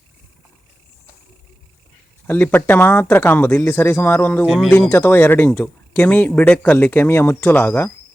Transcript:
ಅಲ್ಲಿ ಪಟ್ಟೆ ಮಾತ್ರ ಕಾಂಬುದು. ಇಲ್ಲಿ ಸರಿಸುಮಾರು ಒಂದು 1 ಇಂಚು ಅಥವಾ 2 ಇಂಚು ಕೆಮಿ ಬಿಡೆಕ್ಕಲ್ಲಿ ಕೆಮಿಯ ಮುಚ್ಚುಲಾಗ.